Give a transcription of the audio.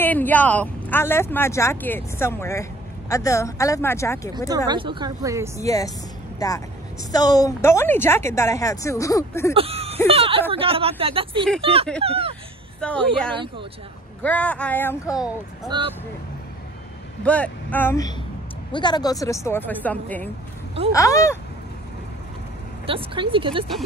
And y'all, I left my jacket somewhere. I left my jacket. Where did I rental car place? Yes, that. So the only jacket that I had too. I forgot about that. That's the. So yeah. Ooh, I know you cold, child. Girl, I am cold. Oh, but we gotta go to the store for something. Oh, that's crazy because it's